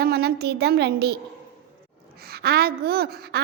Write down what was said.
మనం తీద్దాం రండి. ఆగు.